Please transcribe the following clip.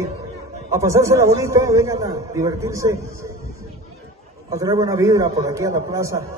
A pasársela bonito, vengan a divertirse, a traer buena vibra por aquí a la plaza.